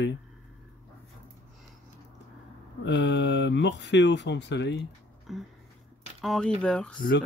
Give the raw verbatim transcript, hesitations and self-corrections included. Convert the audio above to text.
Euh, Morphéo forme soleil. En reverse. Le